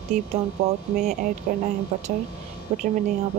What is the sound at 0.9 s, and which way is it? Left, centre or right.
Speech, right.